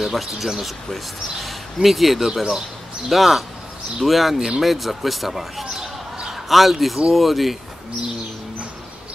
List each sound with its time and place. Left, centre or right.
0.0 s speech: centre
5.7 s a sound: centre
6.3 s speech: centre